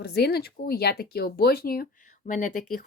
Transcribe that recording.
Корзиночку, я такі обожнюю. У мене таких.